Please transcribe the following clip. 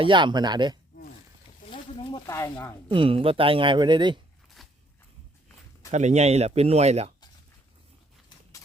ยามขนาดเด้ จังได๋คือนึงบ่ตายง่าย บ่ตายง่ายไปเลยเด้ คันได้ใหญ่แล้ว เป็นหน่วยแล้ว